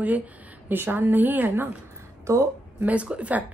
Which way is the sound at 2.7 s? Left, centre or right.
Right.